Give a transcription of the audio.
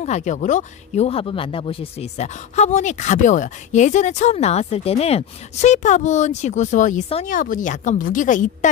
가격으로 요 화분 만나보실 수 있어요. 화분이 가벼워요. 예전에 처음 나왔을 때는 수입 화분 치고서 이 써니 화분이 약간 무게가 있다.